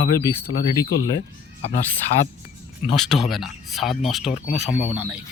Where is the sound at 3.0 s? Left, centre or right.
Centre.